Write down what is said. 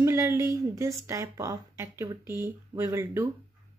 Similarly, this type of activity we will do.